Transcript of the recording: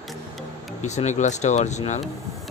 পিছনের গ্লাসটা অরিজিনাল।